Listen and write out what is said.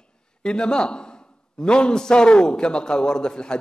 إنما ننصر كما قال ورد في الحديث.